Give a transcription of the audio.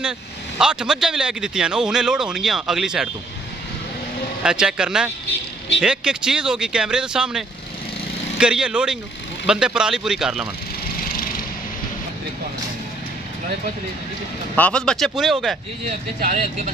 اٹھ مجھاں وی لے کے دتیاں نیں، اوہ ہنے لوڈ ہون گیاں اگلی سائیڈ توں۔ ایہہ چیک کرنا ہے، اک اک چیز ہو گئی کیمرے دے سامنے۔ کریے لوڈنگ، بندے پرالی پوری کر لون۔ حافظ، بچے پورے ہو گئے؟ جی، اگے چارے اگے۔